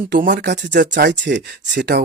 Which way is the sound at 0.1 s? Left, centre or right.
Right.